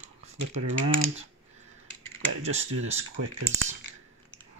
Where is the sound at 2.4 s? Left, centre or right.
Centre.